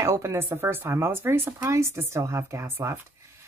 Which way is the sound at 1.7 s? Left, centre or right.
Right.